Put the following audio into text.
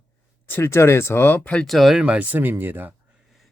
7절에서 8절 말씀입니다.